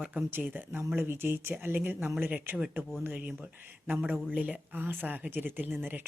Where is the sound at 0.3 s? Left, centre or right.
Right.